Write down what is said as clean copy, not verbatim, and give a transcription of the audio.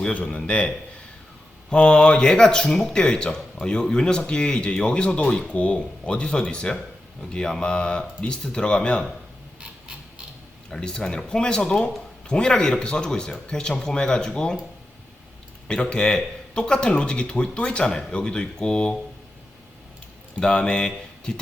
보여줬는데 얘가 중복되어 있죠. 요 녀석이 이제 여기서도 있고 어디서도 있어요. 여기 아마 리스트 들어가면, 아, 리스트가 아니라 폼에서도 동일하게 이렇게 써주고 있어요. question form 해가지고 이렇게 똑같은 로직이 또 있잖아요. 여기도 있고 그 다음에.